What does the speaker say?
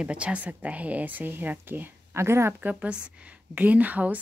बचा सकता है ऐसे ही रख के। अगर आपका पास ग्रीन हाउस।